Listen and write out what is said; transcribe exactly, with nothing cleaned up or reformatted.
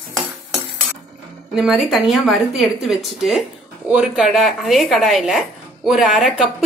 இந்த மாதிரி தனியாக வறுத்து எடுத்து வச்சுட்டு ஒரு கடாய், அதே கடாயில் ஒரு அரை கப்பு.